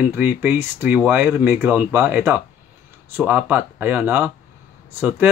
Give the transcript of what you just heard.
3 phase, 3 wire, may ground pa. Ito. So, apat. Ayan, ha. So,